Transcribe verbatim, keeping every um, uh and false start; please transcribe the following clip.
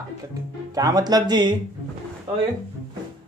क्या मतलब जी? ओए।